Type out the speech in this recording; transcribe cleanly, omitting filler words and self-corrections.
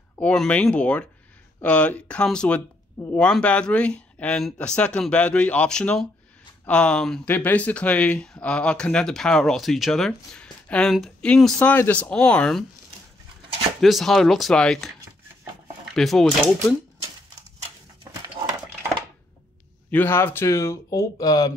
or main board. It comes with one battery and a second battery optional. They basically are connected parallel to each other. And inside this arm, this is how it looks like before it was open. You have to